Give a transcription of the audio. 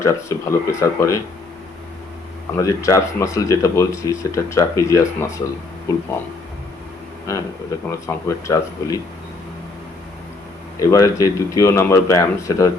ট্র্যাপসে ভালো প্রেসার পড়ে। আমরা যে ট্র্যাপস মাসেল যেটা বলছি সেটা trapezius muscle full form. হ্যাঁ, ওটাকে আমরা সংক্ষেপে ট্র্যাপস বলি। এবারে যে দ্বিতীয় নাম্বার ব্যায়াম সেটা।